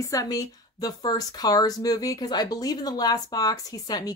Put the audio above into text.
He sent me the first Cars movie because I believe in the last box he sent me